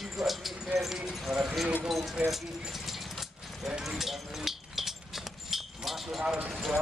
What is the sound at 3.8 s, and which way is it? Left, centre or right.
Clip-clop, centre.